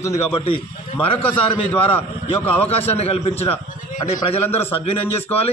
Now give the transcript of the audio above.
కాబట్టి మరొకసారి మీ ద్వారా ఈ యొక్క అవకాశాన్ని కల్పించిన అంటే ప్రజలందరూ సద్వినియోగం చేసుకోవాలి.